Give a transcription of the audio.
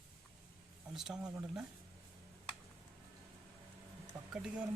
அவ்வளோ ஸ்ட்ராங்காக பண்ணுறேன்னா பக்கத்துக்கே வர.